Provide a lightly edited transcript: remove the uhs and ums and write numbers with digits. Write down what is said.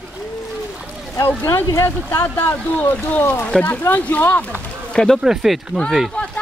É o grande resultado da grande obra. Cadê o prefeito que não veio?